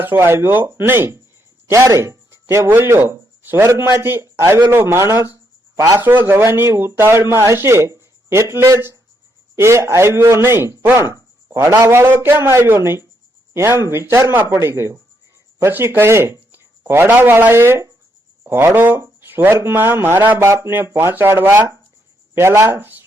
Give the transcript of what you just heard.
પાછો આવ્યો નહીં. ત્યારે તે બોલ્યો, સ્વર્ગમાંથી આવેલો માણસ પાછો જવાની ઉતાવળમાં હશે એટલે જ એ આવ્યો નહીં, પણ ઘોડાવાળો કેમ આવ્યો નહીં એમ વિચારમાં પડી ગયો. પછી કહે, ઘોડાવાળાએ ઘોડો સ્વર્ગમાં મારા બાપને પહોંચાડવા પેલા.